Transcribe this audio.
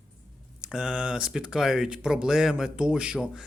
спіткають проблеми тощо.